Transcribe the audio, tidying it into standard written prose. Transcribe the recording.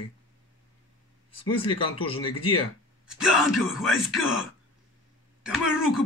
В смысле контуженный? Где? В танковых войсках. Там и руку.